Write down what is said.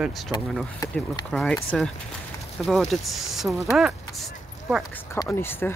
Weren't strong enough, it didn't look right, so I've ordered some of that wax cottony stuff.